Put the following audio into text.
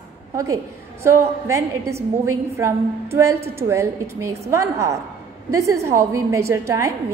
Okay, so when it is moving from 12 to 12, it makes 1 hour. This is how we measure time.